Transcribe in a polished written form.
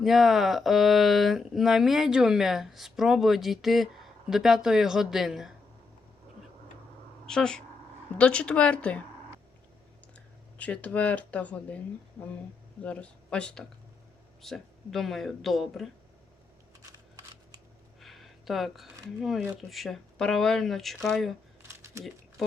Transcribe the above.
Я на медіумі спробую дійти до п'ятої години. Що ж, до четвертої. Четверта година. А ну, зараз. Ось так. Все. Думаю, добре. Так, ну я тут ще паралельно чекаю.